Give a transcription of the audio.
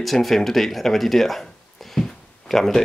Til en femtedel af hvad de der gammeldags.